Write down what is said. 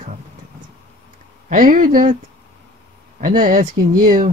Competent. I heard that. I'm not asking you.